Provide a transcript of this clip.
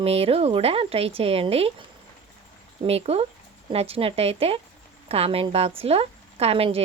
మీరు కూడా ట్రై చేయండి. మీకు నచ్చినట్టయితే కామెంట్ బాక్స్లో కామెంట్.